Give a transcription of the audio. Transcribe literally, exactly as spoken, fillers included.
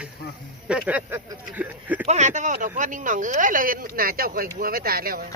บ่หาแต่ว่าดอกว่านิ่งหน่องเอ้ยเราเห็นหน้าเจ้าข่อยหัวไปตายแล้ว